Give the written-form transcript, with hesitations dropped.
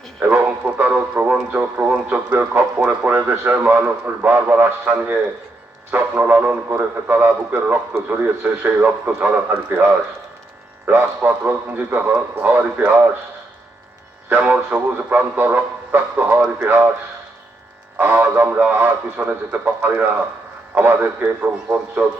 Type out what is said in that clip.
এবং প্রতারক প্রবঞ্চকদের খপ্পরে পড়ে দেশের মানুষ বারবার আশা নিয়ে স্বপ্ন লালন করে তারা বুকের রক্ত ঝরিয়েছে, সেই রক্ত ঝরার ইতিহাস, রাজপথ রঞ্জিত হওয়ার ইতিহাস, শ্যামল সবুজ প্রান্তর রক্তাক্ত হওয়ার ইতিহাস। আজ আমরা আর পিছনে যেতে পারি না। আমাদেরকে প্রবঞ্চক।